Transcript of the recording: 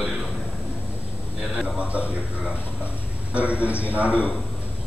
Month of April అనుకుంటాను. అందరికీ తెలిసి ఈనాడు.